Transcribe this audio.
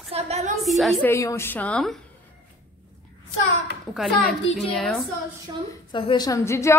Sa bèl anpil. Sa se yon chanm. Ou ka limen tout limyè yo. Sa se chanm DJ.